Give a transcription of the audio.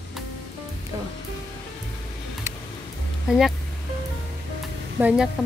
Tuh. Banyak banyak.